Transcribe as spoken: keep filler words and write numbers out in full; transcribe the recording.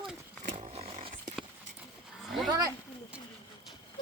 મોટો રે.